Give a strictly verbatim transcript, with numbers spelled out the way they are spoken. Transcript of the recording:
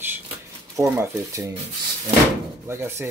For my fifteens. And like I said,